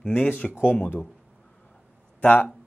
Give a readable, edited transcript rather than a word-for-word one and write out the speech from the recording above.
Neste cômodo está